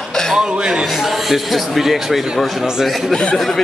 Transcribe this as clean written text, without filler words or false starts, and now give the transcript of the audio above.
Always. This will be the X-rated version of the.